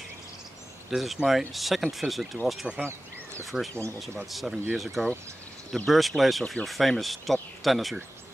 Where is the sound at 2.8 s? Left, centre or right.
Right.